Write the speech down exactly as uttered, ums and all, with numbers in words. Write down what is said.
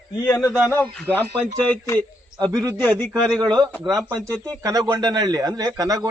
ಈ ಅನುದಾನ ಗ್ರಾಮ ಪಂಚಾಯತಿ ಅಭಿವೃದ್ಧಿ ಅಧಿಕಾರಿಗಳು, ಗ್ರಾಮ ಪಂಚಾಯತಿ ಕನಗೊಂಡನಹಳ್ಳಿ, ಅಂದ್ರೆ ಕನಗೊಂಡ.